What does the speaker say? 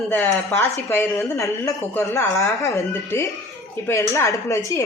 இந்த பாசி பயிறு வந்து நல்லா குக்கரில் அழகாக வெந்துட்டு இப்போ எல்லாம் அடுப்பில் வச்சு.